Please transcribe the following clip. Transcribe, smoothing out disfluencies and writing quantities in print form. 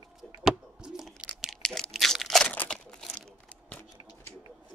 The Copa really that Fernando Piccinocchio.